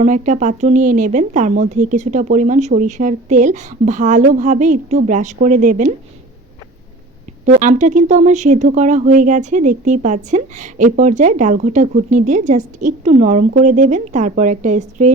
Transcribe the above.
একটা পাত্র নিয়ে নেবেন, তার মধ্যে কিছুটা পরিমাণ সরিষার তেল ভালোভাবে একটু ব্রাশ করে দেবেন। তো আমটা কিন্তু আমার সেদ্ধ করা হয়ে গেছে, দেখতেই পাচ্ছেন। এই পর্যায়ে ডালঘোটা ঘুটনি দিয়ে জাস্ট একটু নরম করে দেবেন। তারপর একটা স্ট্রেনার।